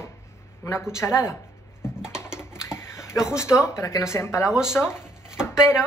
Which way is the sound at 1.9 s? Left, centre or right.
Centre.